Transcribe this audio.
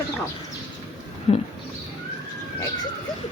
খাও।